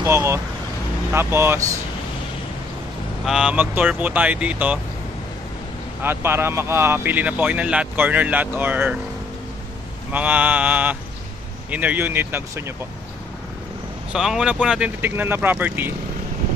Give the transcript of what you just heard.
Po ako. Tapos mag-tour po tayo dito. At para makapili na po kayo ng lot, corner lot or mga inner unit na gusto nyo po. So ang una po natin titignan na property.